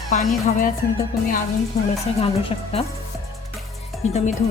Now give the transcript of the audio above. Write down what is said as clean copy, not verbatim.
पाणी हवे असेल तर तुम्ही अजून थोडंसं घालू शकता. इथं मी थोडं.